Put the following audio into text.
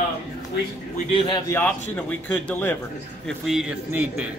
We do have the option that we could deliver if need be.